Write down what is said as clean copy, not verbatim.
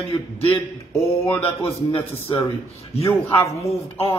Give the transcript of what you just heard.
You did all that was necessary. You have moved on.